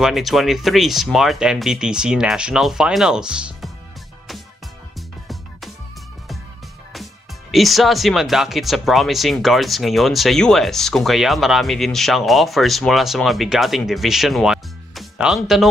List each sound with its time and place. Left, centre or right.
0.0 s speech: centre
4.9 s music: centre
7.5 s speech: centre